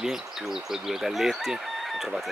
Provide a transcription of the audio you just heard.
Lì, più quei due galletti, lo trovate.